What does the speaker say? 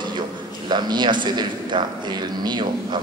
Dio la mia fedeltà e il mio amore.